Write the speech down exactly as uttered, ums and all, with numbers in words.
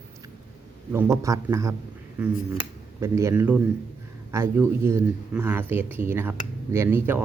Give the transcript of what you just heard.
หลวงพ่อพัดนะครับ อืม เป็นเหรียญรุ่นอายุยืนมหาเศรษฐีนะครับ เหรียญนี้จะออก